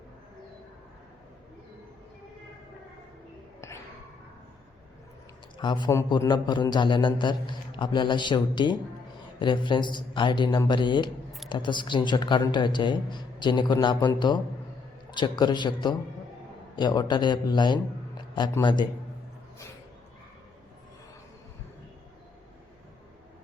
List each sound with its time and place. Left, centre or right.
5.5 s a man's voice: centre